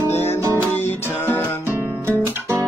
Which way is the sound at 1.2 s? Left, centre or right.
Left.